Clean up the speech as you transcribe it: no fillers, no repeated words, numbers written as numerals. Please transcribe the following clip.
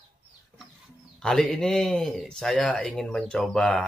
Kali ini saya ingin mencoba